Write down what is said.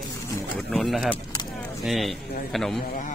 อุดหนุนนะครับ นี่ขนม